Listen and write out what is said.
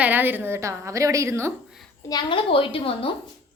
വരാതിരുന്നത് കേട്ടോ. അവരവിടെ ഇരുന്നു, ഞങ്ങൾ പോയിട്ടും വന്നു.